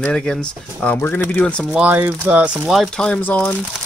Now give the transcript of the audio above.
Shenanigans. We're going to be doing some live times on.